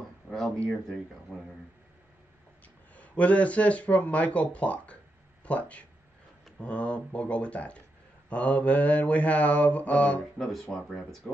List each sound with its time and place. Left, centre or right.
2.9 s mantra: centre
5.4 s speech: centre
6.6 s mantra: centre
10.4 s speech: centre